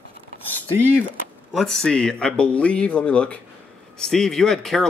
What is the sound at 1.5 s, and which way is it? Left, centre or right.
Speech, centre.